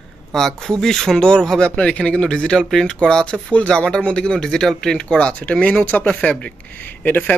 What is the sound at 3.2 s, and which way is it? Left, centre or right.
Speech, left.